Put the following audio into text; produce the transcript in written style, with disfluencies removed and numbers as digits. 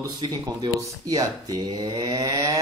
Fiquem com Deus e até...